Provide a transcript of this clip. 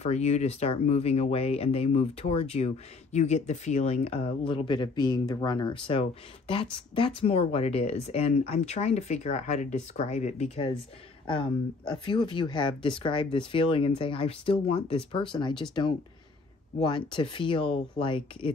For you to start moving away and they move towards you, you get the feeling a little bit of being the runner. So that's more what it is. And I'm trying to figure out how to describe it because a few of you have described this feeling and saying, I still want this person. I just don't want to feel like